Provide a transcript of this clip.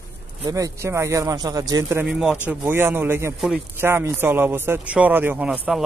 Demak, kim agar mana shunaqa Gentra minmoqchi bo'lgan, lekin puli kam insonlar bo'lsa, tushaveradigan xonasidan.